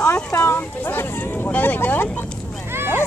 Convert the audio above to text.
I found. Is it good?